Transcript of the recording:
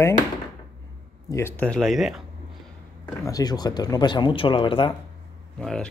Y esta es la idea. Así sujetos. No pesa mucho, la verdad. La verdad es